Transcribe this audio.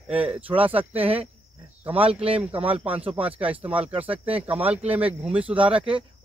छुड़ा सकते हैं। कमाल क्लेम, कमाल 505 का इस्तेमाल कर सकते हैं। कमाल क्लेम एक भूमि सुधारक है।